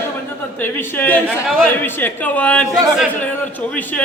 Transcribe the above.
75, 2300, 2351, 2400.